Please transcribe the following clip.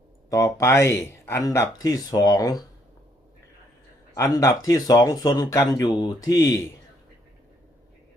ต่อไปอันดับที่สอง อันดับที่สองชนกันอยู่ที่